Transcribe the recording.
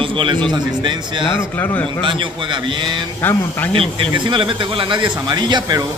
Dos goles, dos asistencias. Claro, de Montaño juega bien. Ah, Montaño. El que sí no le mete gol a nadie es Amarilla, pero.